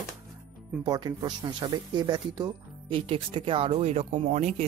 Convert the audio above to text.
Important প্রশ্ন হিসাবে। এ ব্যতীত এই টেক্সট থেকে আরও এরকম অনেক।